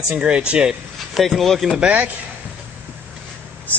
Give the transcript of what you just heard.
It's in great shape. Taking a look in the back.